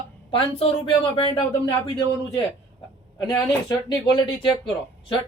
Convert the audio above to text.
500 રૂપિયામાં પેન્ટ તમને આપી દેવાનું છે. અને આની શર્ટની ક્વોલિટી ચેક કરો. શર્ટ.